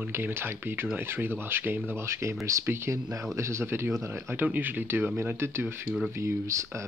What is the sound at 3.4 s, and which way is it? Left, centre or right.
Speech, right.